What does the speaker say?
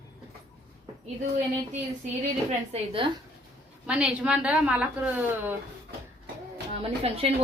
ಇದು ಏನೈತಿ ಸೀರೆ ರೀ ಫ್ರೆಂಡ್ಸ್. ಇದು ಮೊನ್ನೆ ಯಜಮಾನ್ರ ಮಾಲಕರು ಮನೆ ಫಂಕ್ಷನ್ಗೆ.